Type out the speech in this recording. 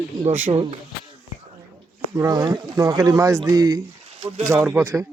দর্শক, আমরা নোয়াখালী মাইজদি যাওয়ার পথে।